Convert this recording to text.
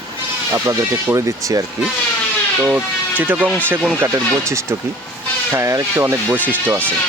আপনাদেরকে করে দিচ্ছি আর কি। তো চিটাগং সেগুন কাঠের বৈশিষ্ট্য কি? হ্যাঁ, আরেকটা অনেক বৈশিষ্ট্য আছে।